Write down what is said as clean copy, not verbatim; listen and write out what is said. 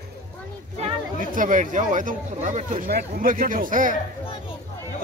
नीचे बैठ जाओ भाई, तो ऊपर ना बैठो। पूरा क्या है?